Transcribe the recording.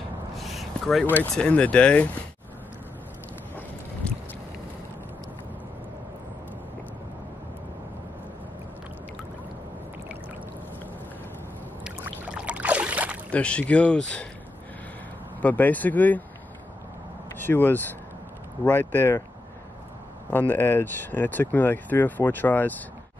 Great way to end the day. There she goes. But basically, she was right there on the edge, and it took me like 3 or 4 tries.